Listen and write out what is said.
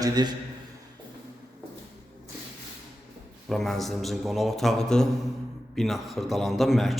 Gedir. Bura mənzilimizin qonaq otağıdır. Bina Xırdalanda mərkəz.